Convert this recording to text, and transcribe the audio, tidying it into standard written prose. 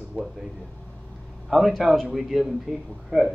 Of what they did. How many times are we giving people credit?